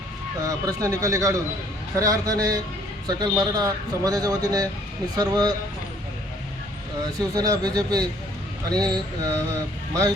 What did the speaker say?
प्रश्न निकाली काढून खऱ्या अर्थाने सकल मराठा समाजाच्या वतीने मी सर्व शिवसेना, BJP आणि महायुती.